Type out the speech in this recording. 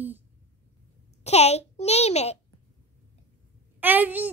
Okay, name it. Evie.